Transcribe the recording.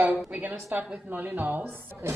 We're gonna start with Nolly Nolls.